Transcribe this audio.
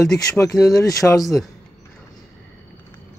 Dikiş makineleri şarjlı.